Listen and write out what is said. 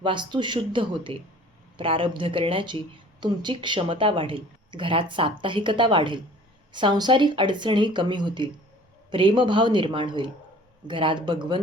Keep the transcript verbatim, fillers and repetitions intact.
वास्तू शुद्ध होते. प्रारब्ध करण्याची तुमची क्षमता वाढेल. घरात साप्ताहिकता वाढेल. सांसारिक अडचणी कमी होतील. प्रेमभाव निर्माण होईल. घरात भगवंत.